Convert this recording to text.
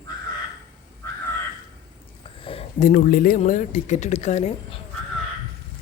ഇതിനുള്ളിൽ നമ്മൾ ടിക്കറ്റ് എടുക്കാൻ.